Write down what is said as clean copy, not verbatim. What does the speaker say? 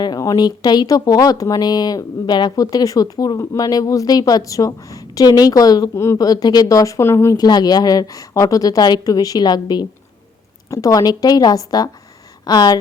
অনেকটাই তো পথ, মানে ব্যারাকপুর থেকে সোদপুর, মানে বুঝতেই পারছো, ট্রেনেই থেকে 10-15 মিনিট লাগে, আর অটোতে তো আর একটু বেশি লাগবেই। তো অনেকটাই রাস্তা। আর।